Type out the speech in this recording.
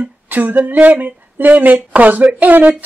To the limit, limit, 'cause we're in it.